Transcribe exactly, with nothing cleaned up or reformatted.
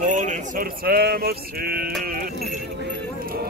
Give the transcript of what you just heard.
Молим серцем всі.